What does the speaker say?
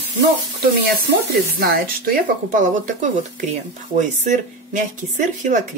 Но кто меня смотрит, знает, что я покупала вот такой вот крем. Ой, сыр, мягкий сыр Филокрем.